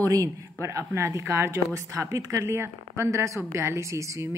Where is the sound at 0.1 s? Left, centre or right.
Right.